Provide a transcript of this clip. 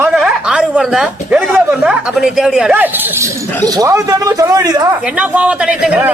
ஆருக்கு பிறந்த? எனக்குதான் பிறந்த. அப்ப நீ தேவடியா? கோவத்தை சொல்ல வேண்டியதா? என்ன கோவத்தை?